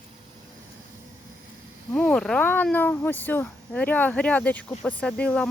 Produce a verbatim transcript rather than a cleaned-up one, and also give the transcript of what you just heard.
Мурано, ось грядочку посадила.